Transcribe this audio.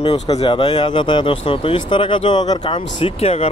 में उसका ज़्यादा ही आ जाता है दोस्तों। तो इस तरह का जो अगर काम सीख के अगर